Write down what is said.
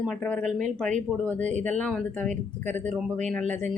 மற்றவர்கள் மேல் பழி போடுவது, இதெல்லாம் வந்து தவிர்த்துக்கிறது ரொம்பவே நல்லதுங்க.